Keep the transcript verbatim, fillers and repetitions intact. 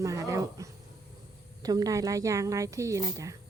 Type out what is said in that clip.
มาแล้ว ชมได้หลายอย่างหลายที่นะจ๊ะ